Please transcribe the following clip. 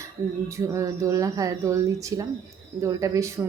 দোলনা দোল দিচ্ছিলাম। দোলটা বেশ।